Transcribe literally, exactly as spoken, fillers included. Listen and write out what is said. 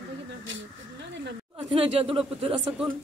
Atina jandula putur asakon.